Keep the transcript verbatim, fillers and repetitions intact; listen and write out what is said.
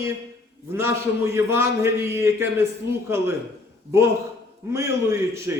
В нашому Євангелії, яке ми слухали, Бог милуючий.